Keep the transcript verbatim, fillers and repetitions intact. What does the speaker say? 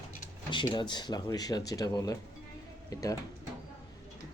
সিরাজ, লাহোরি সিরাজ যেটা বলে এটা।